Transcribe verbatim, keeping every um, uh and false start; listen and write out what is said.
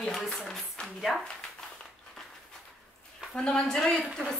Questa respira. Quando mangerò io tutte queste